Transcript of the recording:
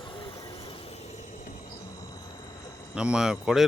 நம்ம கொடை.